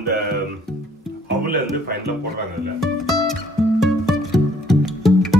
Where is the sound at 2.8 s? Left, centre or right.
Centre.